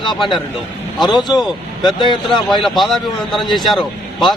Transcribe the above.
కాపాడినారు వీళ్ళు. ఆ రోజు పెద్ద ఎత్తున వీళ్ళ పాదాభివందనం చేశారు.